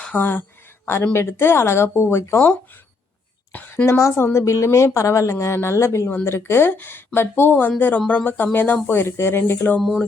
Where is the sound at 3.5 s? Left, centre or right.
Left.